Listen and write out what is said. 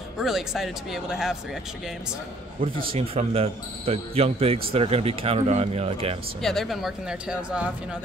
We're really excited to be able to have 3 extra games. What have you seen from the young bigs that are going to be counted on, you know, like Addison? Yeah, they've been working their tails off. You know,